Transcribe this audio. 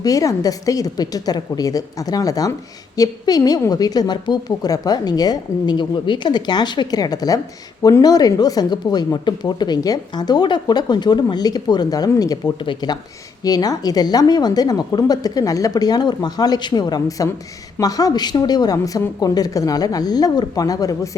குபேர அந்தஸ்தை இது பெற்றுத்தரக்கூடியது. அதனால தான் எப்பயுமே உங்கள் வீட்டில் இது மாதிரி பூ பூக்கிறப்ப நீங்கள் உங்கள் வீட்டில் அந்த கேஷ் வைக்கிற இடத்துல ஒன்றோ ரெண்டோ சங்குப்பூவை மட்டும் போட்டு வைங்க. அதோட கூட கொஞ்சோண்டு மல்லிகைப்பூ இருந்தாலும் நீங்கள் போட்டு வைக்கலாம். ஏன்னா இதெல்லாமே வந்து நம்ம குடும்பத்துக்கு நல்லபடியான ஒரு மகாலட்சுமி ஒரு அம்சம், மகாவிஷ்ணுவுடைய ஒரு அம்சம் கொண்டு இருக்கிறதுனால நல்ல ஒரு பணவரவு.